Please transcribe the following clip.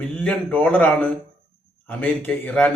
Million ഡോളറാണ് America ഇറാന്.